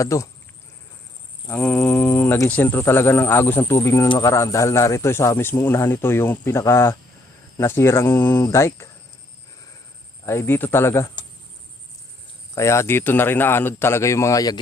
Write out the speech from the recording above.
Ang naging sentro talaga ng agos ng tubig noong nakaraan dahil narito sa mismong unahan nito yung pinaka nasirang dike ay dito talaga. Kaya dito na rin naanod talaga yung mga.